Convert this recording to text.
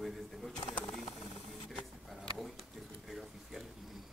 Fue desde el 8 de abril del 2013 para hoy, que es su entrega oficial el